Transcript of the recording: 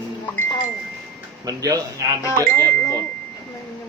งานเข้า มันเยอะงานมันเยอะแยะไปหมด ทำไมมันยัง